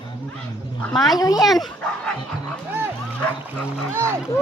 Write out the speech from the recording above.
หมาอยู่เฮียน